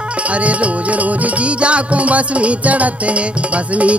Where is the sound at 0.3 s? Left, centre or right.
Right.